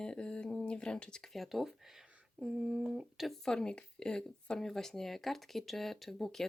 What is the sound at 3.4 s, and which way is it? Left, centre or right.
Speech, centre.